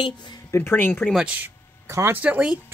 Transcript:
Been printing pretty much constantly.